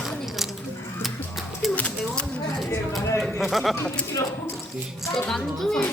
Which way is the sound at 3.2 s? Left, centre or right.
Centre.